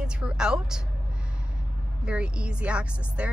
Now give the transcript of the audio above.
Throughout. Very easy access there.